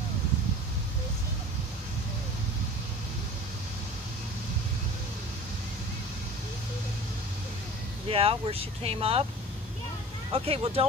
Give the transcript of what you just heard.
Yeah, where she came up? Okay, well, don't.